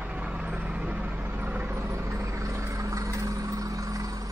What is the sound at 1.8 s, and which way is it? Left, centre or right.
Vehicle, right.